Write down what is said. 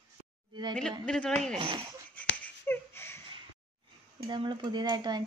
ഇതിൽ തുടങ്ങിയില്ലേ? ഇത് നമ്മൾ പുതിയതായിട്ട് വാങ്ങിച്ച.